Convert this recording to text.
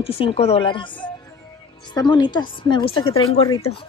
25 dólares. Están bonitas. Me gusta que traen gorrito.